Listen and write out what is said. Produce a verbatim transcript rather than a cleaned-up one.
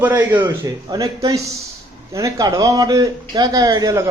ભરાઈ ગયો છે અને કંઈ સ- એને કાઢવા માટે કયા કયા આઈડિયા લગાવ?